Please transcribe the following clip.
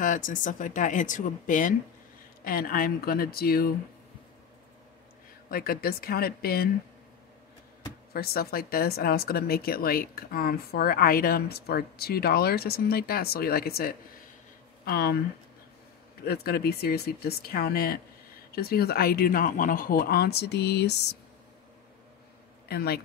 Cuts and stuff like that into a bin, and I'm gonna do like a discounted bin for stuff like this. And I was gonna make it like 4 items for $2 or something like that. So like I said, it's gonna be seriously discounted, just because I do not want to hold on to these and like